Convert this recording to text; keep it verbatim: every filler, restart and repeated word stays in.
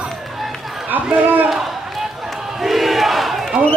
আপনারা আমাদের।